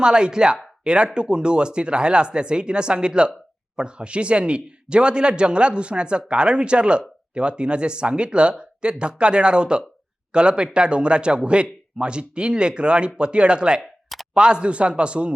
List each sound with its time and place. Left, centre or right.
0.0 s speech: centre